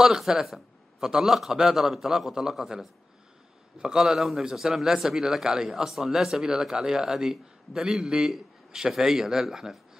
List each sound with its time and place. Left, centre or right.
0.0 s a man's voice: centre
3.7 s speech: centre
4.0 s speech: centre